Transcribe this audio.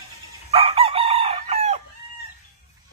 (no speech)